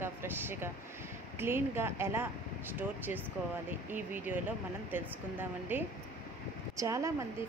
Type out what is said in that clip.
ఫ్రెష్గా క్లీన్గా ఎలా స్టోర్ చేసుకోవాలి ఈ వీడియోలో మనం తెలుసుకుందామండి. చాలామంది.